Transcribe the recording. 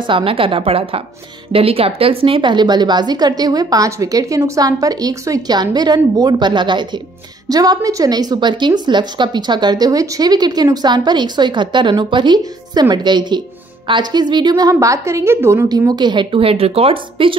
सामना करना पड़ा था। दिल्ली कैपिटल्स ने पहले बल्लेबाजी करते हुए 5 विकेट के नुकसान पर 191 रन बोर्ड पर लगाए थे। जवाब में चेन्नई सुपर किंग्स लक्ष्य का पीछा करते हुए 6 विकेट के नुकसान पर 171 रनों पर ही सिमट गई थी। आज की इस वीडियो में हम बात करेंगे दोनों टीमों के head to head records, pitch